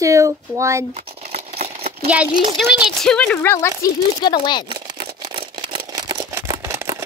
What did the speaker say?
2, 1. Yeah, he's doing it 2 in a row. Let's see who's gonna win.